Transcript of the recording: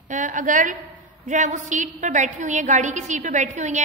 A girl जो है वो सीट पर बैठी हुई है, गाड़ी की सीट पर बैठी हुई है।